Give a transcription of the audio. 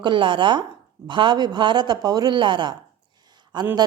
యువకుల్లారా, భావి భారత పౌరుల్లారా, అందరూ.